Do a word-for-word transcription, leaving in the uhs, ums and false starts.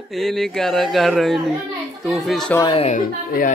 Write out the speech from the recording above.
Ini gara-gara ini Tufi Soel. Ya.